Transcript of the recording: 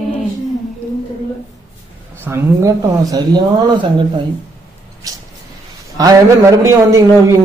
சங்கட்டம், சரியான சங்கட்டம். 1000 பேர் மறுபடியும் வந்து இன்னொரு.